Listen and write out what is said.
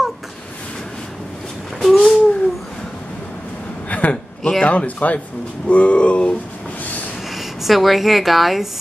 Ooh. Look down, it's quite full. Whoa. So we're here, guys.